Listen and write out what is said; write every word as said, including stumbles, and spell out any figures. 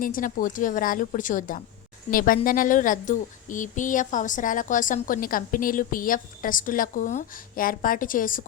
సంబంధించిన పూర్తి వివరాలు ఇప్పుడు చూద్దాం. నిబంధనలు రద్దు. ఈపీఎఫ్ అవసరాల కోసం కొన్ని కంపెనీలు పీఎఫ్ ట్రస్టులను ఏర్పాటు చేసుకు.